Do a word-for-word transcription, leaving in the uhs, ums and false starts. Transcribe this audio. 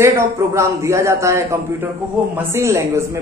Set of program दिया जाता है कंप्यूटर को, वो मशीन लैंग्वेज में।